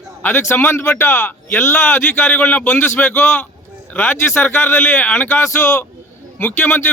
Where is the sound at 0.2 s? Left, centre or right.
Left.